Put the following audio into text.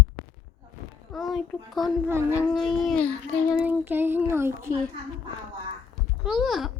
โอ้ยทุกคนผ่านยังไงอ่ะเป็นกำลังใจให้หน่อยสิ เพื่อ